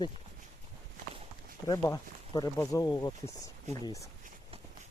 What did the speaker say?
Треба перебазовуватись у ліс.